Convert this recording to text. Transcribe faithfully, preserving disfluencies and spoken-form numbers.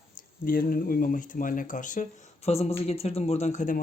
Diğerinin uymama ihtimaline karşı. Fazımızı getirdim buradan kademe.